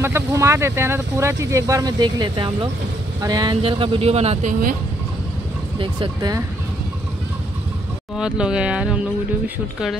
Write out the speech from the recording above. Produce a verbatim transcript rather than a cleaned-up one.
मतलब घुमा देते हैं ना तो पूरा चीज़ एक बार में देख लेते हैं हम लोग। और यहाँ एंजल का वीडियो बनाते हुए देख सकते हैं, बहुत लोग हैं यार, हम लोग वीडियो भी शूट कर रहे हैं।